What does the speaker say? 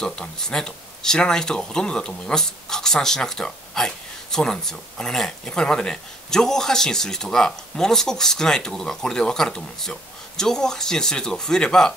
だったんですねと。知らない人がほとんどだと思います。拡散しなくては。はい、そうなんですよ。やっぱりまだね、情報発信する人がものすごく少ないってことがこれでわかると思うんですよ。情報発信する人が増えれば、